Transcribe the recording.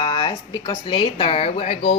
Because later we are going